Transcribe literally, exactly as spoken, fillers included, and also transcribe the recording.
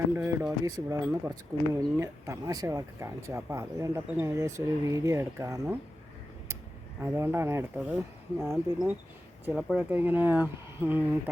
രണ്ട് ഡോഗീസ് ഇവിടെ വന്ന് കുറച്ച് കുഞ്ഞു കുഞ്ഞ് തമാശകളൊക്കെ കാണിച്ചു. അപ്പോൾ അത് കണ്ടപ്പോൾ ഞാൻ വിചാരിച്ചൊരു വീഡിയോ എടുക്കാമെന്ന്, അതുകൊണ്ടാണ് എടുത്തത്. ഞാൻ പിന്നെ ചിലപ്പോഴൊക്കെ ഇങ്ങനെ.